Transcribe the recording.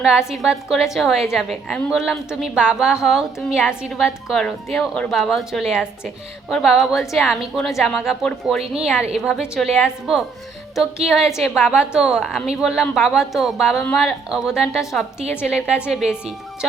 আশীর্বাদ করেছো, হয়ে যাবে। আমি বললাম তুমি বাবা হও, তুমি আশীর্বাদ করো। দিয়ে ওর বাবাও চলে আসছে। ওর বাবা বলছে আমি কোনো জামা কাপড় পরিনি আর এভাবে চলে আসবো, তো কি হয়েছে, বাবা তো। আমি বললাম বাবা তো, বাবা মার অবদানটা সবথেকে ছেলের কাছে বেশি।